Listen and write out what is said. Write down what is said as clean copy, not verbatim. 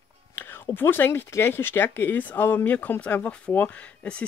Obwohl es eigentlich die gleiche Stärke ist, aber mir kommt es einfach vor, es ist